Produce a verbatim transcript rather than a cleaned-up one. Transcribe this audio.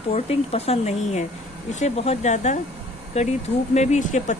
Porting पसंद नहीं है। इसे बहुत ज़्यादा कड़ी धूप में भी इसके पत्ते।